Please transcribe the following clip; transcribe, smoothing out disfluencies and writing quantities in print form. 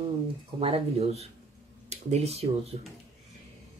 Ficou maravilhoso. Delicioso.